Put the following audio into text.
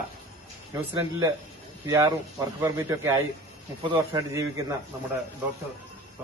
ന്യൂസിലൻഡിലെ PRും work പെർമിറ്റും ഒക്കെ ആയി 30 വർഷമായിട്ട് ജീവിക്കുന്ന നമ്മുടെ ഡോക്ടർ.